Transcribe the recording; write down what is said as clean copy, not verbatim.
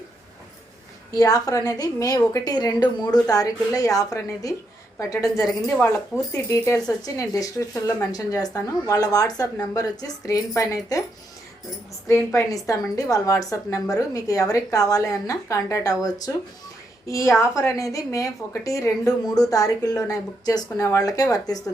ఈ ఆఫర్ అనేది మే 1, 2, 3 తారీఖుల్లో ఈ ఆఫర్ అనేది పెట్టడం జరిగింది. వాళ్ళ పూర్తి డీటెయిల్స్ వచ్చి నేను డిస్క్రిప్షన్లో మెన్షన్ చేస్తాను. వాళ్ళ వాట్సాప్ నెంబర్ వచ్చి స్క్రీన్ పైన ఇస్తామండి. వాళ్ళ వాట్సాప్ నెంబరు మీకు ఎవరికి కావాలి అన్నా కాంటాక్ట్ అవ్వచ్చు. ఈ ఆఫర్ అనేది మే 1, 2, 3 తారీఖుల్లోనే బుక్ చేసుకునే వాళ్ళకే వర్తిస్తుంది.